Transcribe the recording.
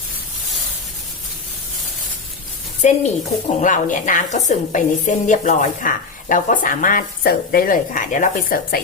เส้นหมี่คลุกของเราเนี่ยน้ำก็ซึมไปในเส้นเรียบร้อยค่ะ เราก็สามารถเสิร์ฟได้เลยค่ะ เดี๋ยวเราไปเสิร์ฟใส่